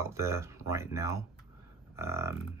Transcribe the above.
Out there right now.